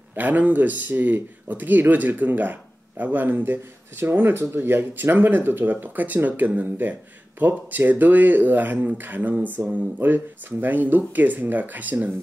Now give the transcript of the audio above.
라는 것이 어떻게 이루어질 건가 라고 하는데, 사실 오늘 저도 이야기, 지난번에도 제가 똑같이 느꼈는데 법 제도에 의한 가능성을 상당히 높게 생각하시는데.